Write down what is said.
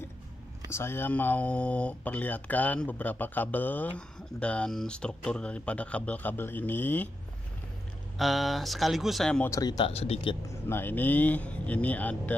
Saya mau perlihatkan beberapa kabel dan struktur daripada kabel-kabel ini. Sekaligus saya mau cerita sedikit. Nah, ini ada.